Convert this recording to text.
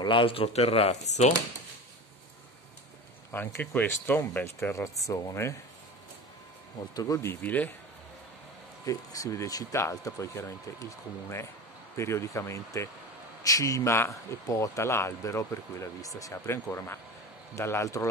L'altro terrazzo, anche questo un bel terrazzone molto godibile, e si vede Città Alta. Poi chiaramente il comune periodicamente cima e pota l'albero, per cui la vista si apre ancora, ma dall'altro